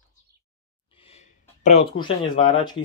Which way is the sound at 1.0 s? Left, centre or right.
Centre.